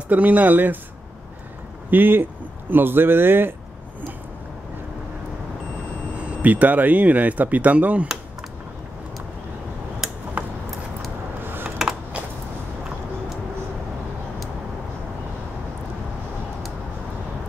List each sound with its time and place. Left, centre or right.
0.1 s speech: right
1.9 s speech: right
6.1 s speech: right
11.4 s typing: right